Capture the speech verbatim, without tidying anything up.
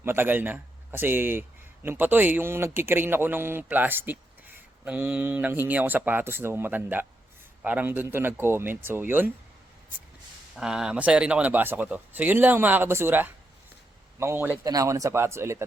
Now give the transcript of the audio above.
Matagal na. Kasi nung pa to eh, yung nagkikrain ako ng plastic, nang nanghingi ako sapatos na matanda. Parang doon to nag-comment. So yun. Ah, masaya rin ako nabasa ko to. So yun lang mga kabasura. Mangungulekta na ako ng sapatos ulit.